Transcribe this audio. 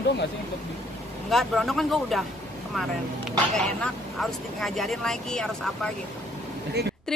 Nggak sih untuk Enggak, berondong kan gue udah kemarin. Gak enak, harus ngajarin lagi, harus apa gitu.